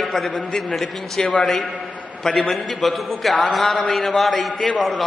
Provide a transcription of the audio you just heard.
10 మందిని నడిపించేవాడై, 10 మంది బతుకుకి ఆధారమైన వాడైతే వాడు.